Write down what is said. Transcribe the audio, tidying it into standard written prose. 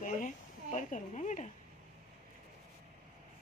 गए हैं। ऊपर करो ना बेटा।